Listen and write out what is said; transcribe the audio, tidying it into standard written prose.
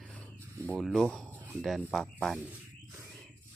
Buluh dan papan.